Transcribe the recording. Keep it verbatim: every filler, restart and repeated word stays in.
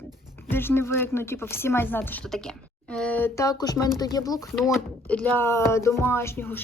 Тижневик, ну, типу, всі мають знати, що таке. Е, також в мене тут є блокнот для домашнього.